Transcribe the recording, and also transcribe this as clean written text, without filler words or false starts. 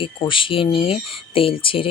কষিয়ে নিয়ে তেল ছেড়ে।